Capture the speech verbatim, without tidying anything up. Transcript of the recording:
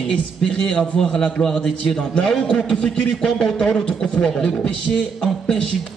Espérer avoir la gloire de Dieu dans ta Na huku ukifikiri kwamba utaona utukufu wa Le Mungu. Péché empêche.